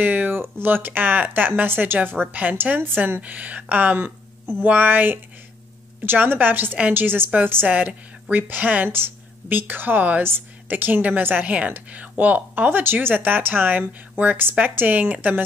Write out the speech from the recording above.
To look at that message of repentance and why John the Baptist and Jesus both said, repent because the kingdom is at hand. Well, all the Jews at that time were expecting the